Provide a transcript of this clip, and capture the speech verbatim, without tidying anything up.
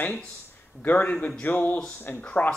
Saints, girded with jewels and cross.